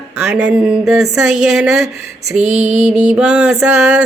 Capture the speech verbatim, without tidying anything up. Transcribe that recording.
அனந்த சயன ஸ்ரீனிவாசா.